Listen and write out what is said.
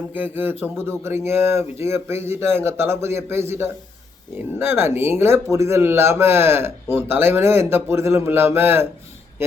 டிஎம்கேக்கு சொம்பு தூக்குறீங்க, விஜயை பேசிட்டா, எங்கள் தளபதியை பேசிட்டா, என்னடா நீங்களே புரிதல் இல்லாமல், உன் தலைவனே எந்த புரிதலும் இல்லாமல்.